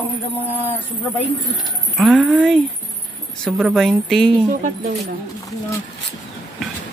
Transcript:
Hanggang mga sobra 20. Ay, sobra 20. Sukat daw na.